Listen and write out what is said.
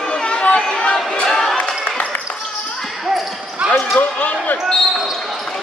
There you go, all the way.